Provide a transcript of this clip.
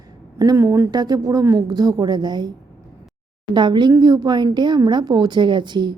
মানে মনটাকে পুরো মুগ্ধ করে দেয়। ডাবলিং ভিউ পয়েন্টে আমরা পৌঁছে গেছি।